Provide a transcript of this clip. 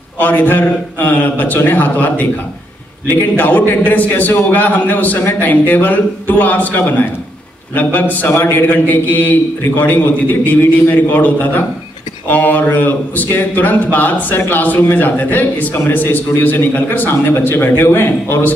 और इधर बच्चों ने हाथों हाथ देखा। लेकिन डाउट एड्रेस कैसे होगा, हमने उस समय time table 2 hours का बनाया। लगभग 1.25 घंटे की रिकॉर्डिंग होती थी, डीवीडी में रिकॉर्ड होता था, और उसके तुरंत बाद सर क्लासरूम में जाते थे, इस कमरे से स्टूडियो से निकलकर सामने बच्चे बैठे हुए हैं और उस